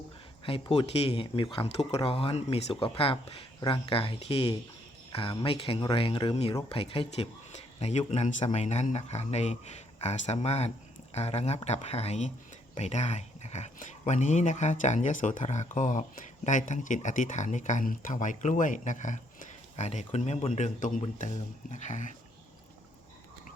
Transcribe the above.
ให้ผู้ที่มีความทุกข์ร้อน มีสุขภาพร่างกายที่ ไม่แข็งแรงหรือมีโรคภัยไข้เจ็บในยุคนั้นสมัยนั้นนะคะใน สามารถระงับดับหายไปได้นะคะ วันนี้นะคะอาจารย์ยโสธราก็ได้ตั้งจิตอธิษฐานในการถวายกล้วยนะคะ แด่คุณแม่บุญเรืองตรงบุญเติมนะคะ